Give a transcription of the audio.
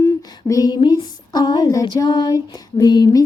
We miss all the joy, we miss.